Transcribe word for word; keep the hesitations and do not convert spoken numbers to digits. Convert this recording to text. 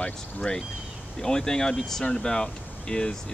Bike's great. The only thing I'd be concerned about is